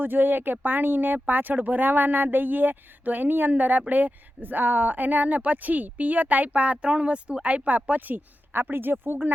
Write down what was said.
જોઈએ કે પાણીને પાછળ ભરાવા ના દઈએ. તો એની અંદર આપણે એને અને પછી પિયત આપ્યા, ત્રણ વસ્તુ આપ્યા પછી આપણી જે ફૂગના.